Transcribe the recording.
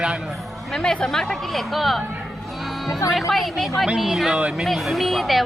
ได้เลย ไม่ส่วนมากถ้าขี้เหล็กก็ ไม่ค่อย ไม่มี นะ เลยไม่มีเลยดีกว่า มีแต่